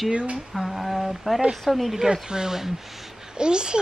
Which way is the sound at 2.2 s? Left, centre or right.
Right.